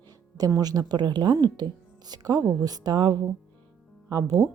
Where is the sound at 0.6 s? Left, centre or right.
Right.